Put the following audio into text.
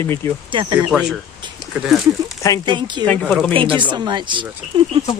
Meet you. Definitely. Be a pleasure. Good to have you. Thank you. Thank you. Thank you for coming. Thank you so much. You betcha.